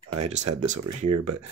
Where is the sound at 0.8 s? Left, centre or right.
Right.